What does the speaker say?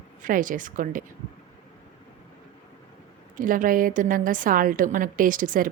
Fry చేసుకోండి. ఇలా fry అవుతుండగా సాల్ట్ మనకు టేస్ట్కి.